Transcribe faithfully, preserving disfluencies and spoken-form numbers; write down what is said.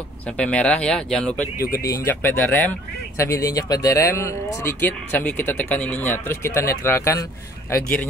Sampai merah ya. Jangan lupa juga diinjak pedal rem. Sambil diinjak pedal rem sedikit sambil kita tekan ininya. Terus kita netralkan uh, gearnya.